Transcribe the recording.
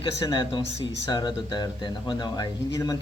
Kasi na itong si Sara Duterte na kuno ay hindi naman.